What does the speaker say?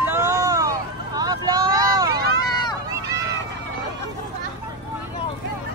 Pablo! Pablo!